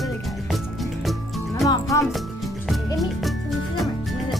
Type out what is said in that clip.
Really got it for summer. My mom promised me she's gonna get me for summer. And then